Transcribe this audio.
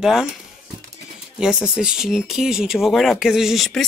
E essa cestinha aqui, gente, eu vou guardar, porque às vezes a gente precisa.